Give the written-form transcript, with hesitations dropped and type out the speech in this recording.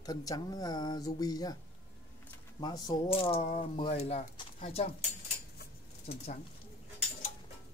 Thân trắng ruby nhá. Mã số 10 là 200. Chân trắng.